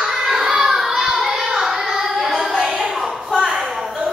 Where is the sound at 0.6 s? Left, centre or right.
Centre.